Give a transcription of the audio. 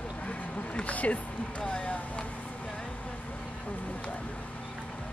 Beschissen. Oh mein Gott.